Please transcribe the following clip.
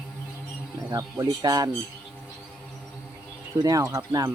นะครับ บริการ ชูแนวครับน้ำ